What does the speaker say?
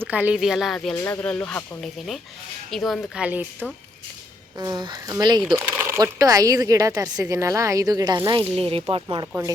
ಖಾಲಿ ಇದೆಯಲ್ಲ, ಅದೆಲ್ಲದರಲ್ಲೂ ಹಾಕ್ಕೊಂಡಿದ್ದೀನಿ. ಇದು ಒಂದು ಖಾಲಿ ಇತ್ತು. ಆಮೇಲೆ ಇದು ಒಟ್ಟು 5 ಗಿಡ ತರಿಸಿದ್ದೀನಲ್ಲ, 5 ಗಿಡನ ಇಲ್ಲಿ ರಿಪಾಟ್ ಮಾಡ್ಕೊಂಡಿದ್ದೀನಿ.